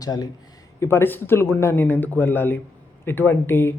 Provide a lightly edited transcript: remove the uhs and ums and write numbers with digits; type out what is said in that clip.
ఈ పరిస్థితుల గుండా నేను ఎందుకు వెళ్ళాలి? ఎటువంటి.